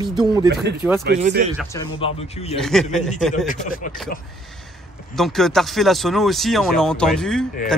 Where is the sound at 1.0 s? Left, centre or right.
Right.